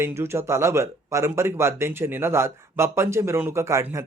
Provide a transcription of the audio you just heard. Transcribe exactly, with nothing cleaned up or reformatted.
बेंजोच्या तालावर पारंपरिक वाद्यांच्या निनादात बाप्पांच्या मिरवणुका काढण्यात.